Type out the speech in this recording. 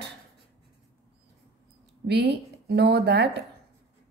We know that.